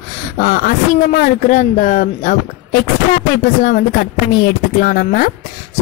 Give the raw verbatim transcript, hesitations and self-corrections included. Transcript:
அசிங்கமாக இருக்கிற அந்த எக்ஸ்ட்ரா பேப்பர்ஸ்லாம் வந்து கட் பண்ணி எடுத்துக்கலாம் நம்ம.